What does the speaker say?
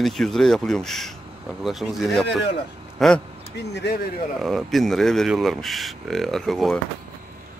1200 liraya yapılıyormuş. Arkadaşımız yeni yaptı. Veriyorlar. He? 1000 liraya veriyorlar. 1000 liraya veriyorlarmış arka kova.